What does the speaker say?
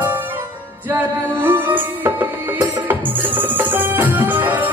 जरूरी।